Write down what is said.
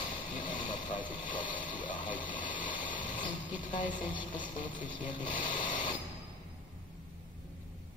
430 Jobs zu erhalten. Die 30- bis 40-Jährigen.